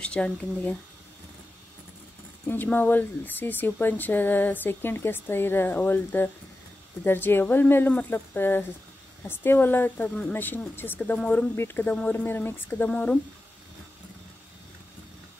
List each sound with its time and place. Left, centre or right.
0.0 s speech: centre
2.4 s speech: left
10.3 s speech: left